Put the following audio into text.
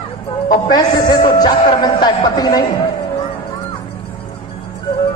और पैसे से तो चाकर मिलता है, पति नहीं।